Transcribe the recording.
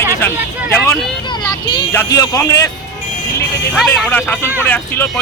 যেমন জাতীয় কংগ্রেস দিল্লিতে যেভাবে ওরা শাসন করে আসছিল।